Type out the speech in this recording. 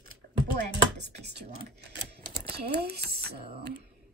Boy, I made this piece too long. Okay, so.